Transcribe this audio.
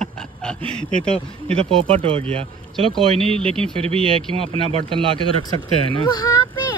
ये तो पोपट हो गया। चलो कोई नहीं, लेकिन फिर भी ये है कि वहाँ अपना बर्तन ला के तो रख सकते हैं ना। वहाँ पे।